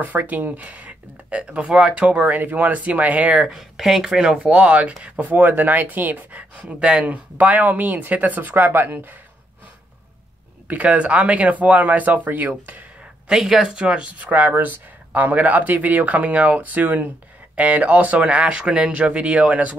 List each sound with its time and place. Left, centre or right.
0.0 s speech: right
3.3 s speech: centre
4.5 s speech: right
10.7 s speech: right
13.3 s speech: centre
14.5 s speech: right